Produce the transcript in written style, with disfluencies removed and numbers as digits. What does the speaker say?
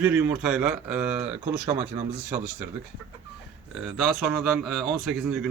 Bir yumurtayla kuluçka makinamızı çalıştırdık. Daha sonradan 18. gün.